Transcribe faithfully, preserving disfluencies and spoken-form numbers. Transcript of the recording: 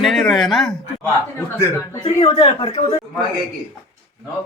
नाही रोया ना. उतर की उतर, फडकं उतर.